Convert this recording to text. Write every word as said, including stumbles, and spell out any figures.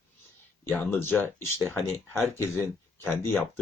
Yalnızca işte hani herkesin kendi yaptığı